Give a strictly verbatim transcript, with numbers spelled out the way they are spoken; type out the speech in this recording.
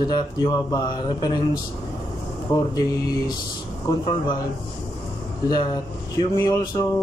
So that you have a reference for this control valve, so that you may also.